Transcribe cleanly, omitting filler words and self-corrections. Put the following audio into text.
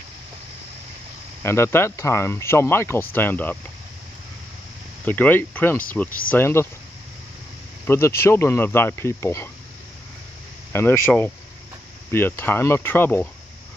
And at that time shall Michael stand up, the great prince which standeth for the children of thy people. And there shall be a time of trouble.